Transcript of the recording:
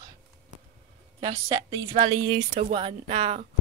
Now set these values to 1 now.